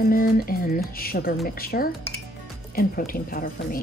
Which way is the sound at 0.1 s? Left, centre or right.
Left.